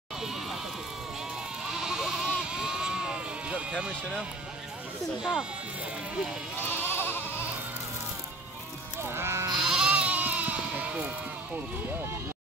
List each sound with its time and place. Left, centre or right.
0.2 s crowd: centre
1.7 s sheep: centre
5.2 s speech: centre
6.6 s goat: left
9.0 s sheep: right
9.5 s sheep: centre